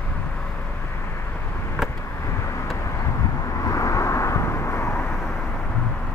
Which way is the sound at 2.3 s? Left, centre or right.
Left.